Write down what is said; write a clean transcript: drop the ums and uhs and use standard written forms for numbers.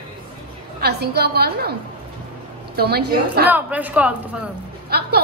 Assim que eu acordo, não. Toma antes de almoçar. Não, pra escola, tô falando. Ah,